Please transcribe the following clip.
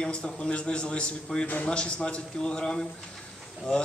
Вони знизились відповідно на 16 кілограмів.